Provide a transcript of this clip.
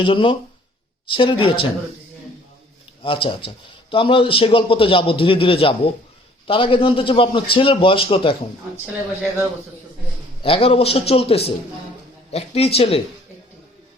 জন্য ছেড়ে দিয়েছেন। আচ্ছা আচ্ছা, তো আমরা সে গল্পতে যাব, ধীরে ধীরে যাব। তার আগে জানতে চাইবো আপনার ছেলের বয়স কত এখন? আমার ছেলে বয়স 11 বছর চলছে। 11 বছর চলতেছে। একটি ছেলে? একটি।